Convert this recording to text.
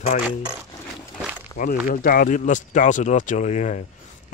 胎，玩到而家膠啲甩膠水都甩咗啦，已經係。